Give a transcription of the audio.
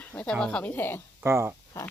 ไม่ใช่ว่าเขาไม่แทง ก็ ค่ะ